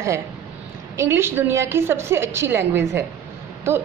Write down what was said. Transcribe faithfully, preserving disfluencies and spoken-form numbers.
है। इंग्लिश दुनिया की सबसे अच्छी लैंग्वेज है। तो।